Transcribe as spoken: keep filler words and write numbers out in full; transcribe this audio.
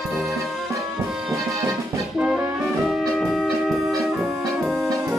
(no speech)